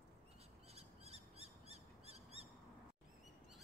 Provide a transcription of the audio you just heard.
(no speech)